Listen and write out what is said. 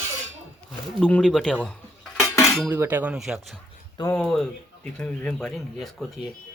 ડુંગળી બટાકો, ડુંગળી બટાકાનું શાક છે. તો ટિફિન વિફિન ભરીને લેસ્કો છીએ.